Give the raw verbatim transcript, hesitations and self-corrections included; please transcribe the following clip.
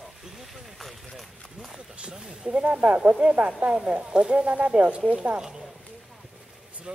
ビブナンバーごじゅうばんタイムごじゅうななびょうきゅうさん。